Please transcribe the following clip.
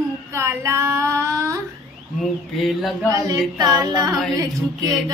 काला। मुंह पे लगा ले ताला, मैं झुकेगा।